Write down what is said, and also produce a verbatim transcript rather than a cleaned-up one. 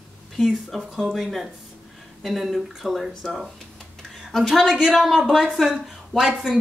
piece of clothing that's in a nude color. So I'm trying to get all my blacks and whites and